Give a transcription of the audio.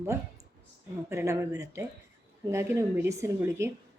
ಪರಿಣಾಮ ಬೀರುತ್ತೆ. ಹಾಗಾಗಿ ನಾವು ಮೆಡಿಸಿನ್ಗಳಿಗೆ.